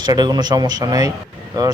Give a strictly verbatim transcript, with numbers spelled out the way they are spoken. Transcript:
স্টার্টে কোনো সমস্যা নেই। তো।